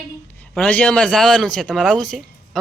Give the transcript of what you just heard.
પણ હજી અમારે જવાનું છે, તમારે આવું છે?